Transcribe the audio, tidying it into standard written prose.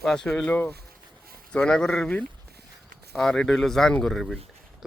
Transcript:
পাশে হইলো জয়নগরের বিল, আর এটা হইলো জানগরের বিল। তো